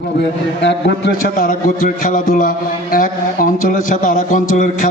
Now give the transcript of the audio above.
এক গোত্রের সাথে আর এক গোত্রের খেলাধুলা, এক অঞ্চলের সাথে আর এক অঞ্চলের খেলা।